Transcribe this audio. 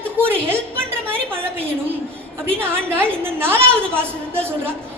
ஒரு ஹெல்ப் பண்ற மாதிரி மழை பெய்யணும் அப்படின்னு ஆண்டாள் இந்த 4வது பாசுரத்தை சொல்றா.